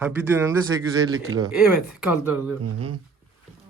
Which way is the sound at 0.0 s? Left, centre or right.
Centre.